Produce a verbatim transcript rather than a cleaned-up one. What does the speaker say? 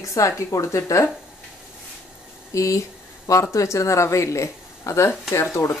മിക്സാക്കി കൊടുത്തിട്ട് ഈ വറുത്ത് വെച്ചിരുന്ന റവയില്ലേ, അത് ചേർത്ത് കൊടുക്കും.